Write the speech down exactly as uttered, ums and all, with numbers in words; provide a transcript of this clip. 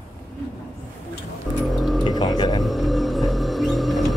He can't get in.